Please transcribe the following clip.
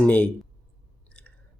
নেই।